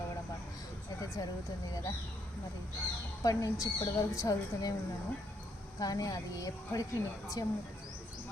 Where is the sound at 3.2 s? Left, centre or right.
Left.